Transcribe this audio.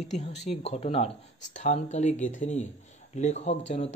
ঐতিহাসিক ঘটনার স্থানকালে গেঁথে নিয়ে লেখক যেন।